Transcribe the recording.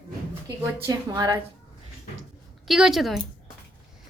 কি করছে মহারাজ? কি করছো তুমি?